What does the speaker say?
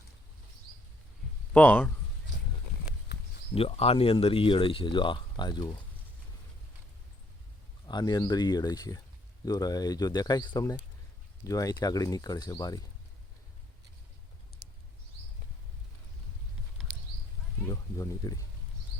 પણ જો આની અંદર ઈયળ છે, જો આ જુઓ, આની અંદર ઈયળ છે. જો રહે, જો દેખાય છે તમને? જો અહીંથી આગળ નીકળશે બારી, જો જો નીકળી.